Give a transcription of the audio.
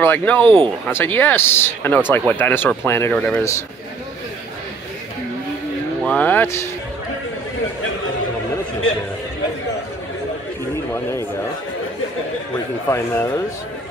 We're like, no. I said, yes. I know it's like, what, Dinosaur Planet or whatever it is. What? Little miniatures here. If you need one, there you go. Where you can find those.